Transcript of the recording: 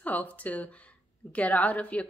To get out of your